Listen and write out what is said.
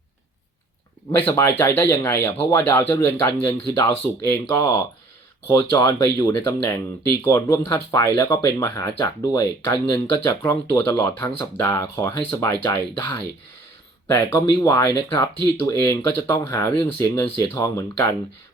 ไม่สบายใจได้ยังไงอ่ะเพราะว่าดาวเจ้าเรือนการเงินคือดาวศุกร์เองก็ โคจรไปอยู่ในตำแหน่งตีโกณร่วมธาตุไฟแล้วก็เป็นมหาจักรด้วย การเงินก็จะคล่องตัวตลอดทั้งสัปดาห์ขอให้สบายใจได้ แต่ก็มิวายนะครับที่ตัวเองก็จะต้องหาเรื่องเสียเงินเสียทองเหมือนกัน